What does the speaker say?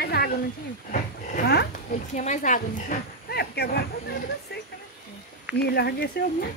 Mais água, não tinha? Hã? Ele tinha mais água, não tinha? É, porque agora tá na época seca, né? E ele arregueceu muito.